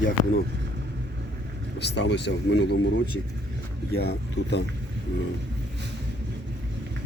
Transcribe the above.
Як воно сталося в минулому році, я тут.